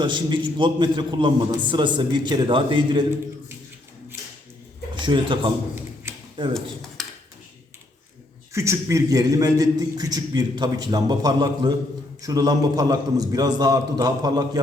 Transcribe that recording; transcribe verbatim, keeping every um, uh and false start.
Şimdi hiç voltmetre kullanmadan sırasıyla bir kere daha değdirelim. Şöyle takalım. Evet. Küçük bir gerilim elde ettik. Küçük bir tabii ki lamba parlaklığı. Şurada lamba parlaklığımız biraz daha arttı. Daha parlak.